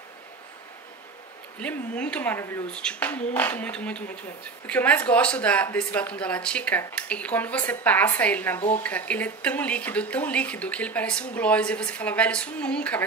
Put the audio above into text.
Ele é muito maravilhoso, tipo, muito, muito, muito, muito, muito. O que eu mais gosto desse batom da Latika é que quando você passa ele na boca, ele é tão líquido, tão líquido, que ele parece um gloss e você fala, velho, isso nunca vai